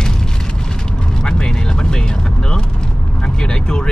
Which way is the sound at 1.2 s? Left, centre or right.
Left.